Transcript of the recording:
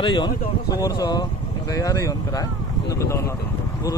Areyon, sugor so, ekdagi areyon prai. Edokke dhoronor. Guru.